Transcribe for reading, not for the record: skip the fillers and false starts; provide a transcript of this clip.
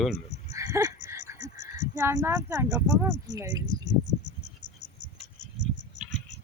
Değil mi? Yani ne yapacaksın? Kafama mı düşünüyorsun?